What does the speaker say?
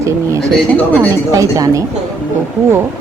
নিয়ে এসেছেন, অনেকটাই জানে, তবুও।